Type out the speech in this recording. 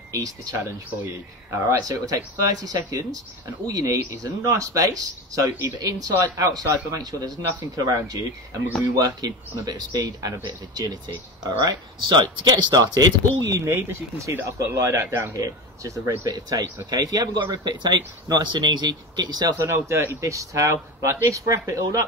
is the challenge for you. Alright, so it will take 30 seconds and all you need is a nice space, so either inside, outside, but make sure there's nothing around you, and we're going to be working on a bit of speed and a bit of agility. Alright, so to get started, all you need, as you can see that I've got laid out down here, it's just a red bit of tape, okay? If you haven't got a red bit of tape, nice and easy, get yourself an old dirty dish towel like this, wrap it all up.